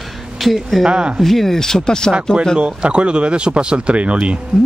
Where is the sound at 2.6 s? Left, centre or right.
Right.